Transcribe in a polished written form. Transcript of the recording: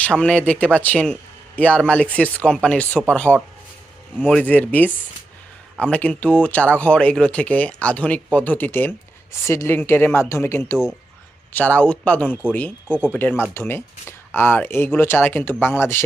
সামনে দেখতে পাচ্ছেন এয়ার মালিক সিডস কোম্পানির সুপার হট মরিচের বীজ। আমরা কিন্তু চারাঘর এগুলো থেকে আধুনিক পদ্ধতিতে সিডলিং ট্রের মাধ্যমে কিন্তু চারা উৎপাদন করি কোকোপিটের মাধ্যমে। আর এইগুলো চারা কিন্তু বাংলাদেশে।